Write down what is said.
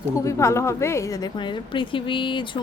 খুবই ভালো হবে। এই যে দেখুন, এই যে পৃথিবী।